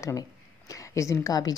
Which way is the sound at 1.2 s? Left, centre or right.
Left.